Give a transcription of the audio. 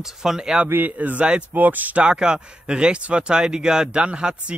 Von RB Salzburg, starker Rechtsverteidiger. Dann hat sie